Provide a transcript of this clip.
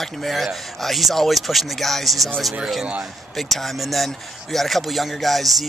McNamara. Yeah. He's always pushing the guys. He's always working big time. And then we got a couple younger guys, Z.